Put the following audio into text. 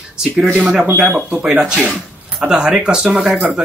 सिक्युरिटीमध्ये आपण काय बघतो? पहिला चेन. आता हर एक कस्टमर काय करतं?